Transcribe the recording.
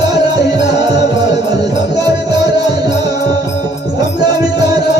राहिला, बाळ माझे समजाविता राहिला, समजाविता.